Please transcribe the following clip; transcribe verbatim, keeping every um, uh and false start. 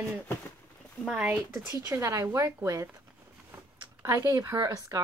And my the teacher that I work with, I gave her a scarf.